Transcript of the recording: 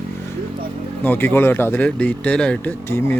നോക്കിക്കോളൂ കേട്ടോ. അതിൽ ഡീറ്റെയിൽ ആയിട്ട് ടീം.